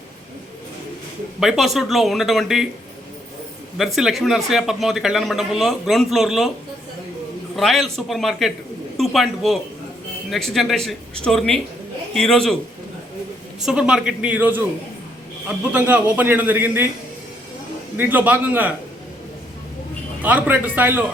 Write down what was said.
Bypass రోడ్లో ఉన్నటువంటి దర్శి లక్ష్మీ నరసయ్య పద్మావతి కళ్యాణ మండపంలో గ్రౌండ్ ఫ్లోర్లో royal super market 2.0 next generation స్టోర్ని ఈరోజు, సూపర్ మార్కెట్ని ఈరోజు అద్భుతంగా ఓపెన్ చేయడం జరిగింది. దీంట్లో భాగంగా కార్పొరేట్ స్థాయిలో.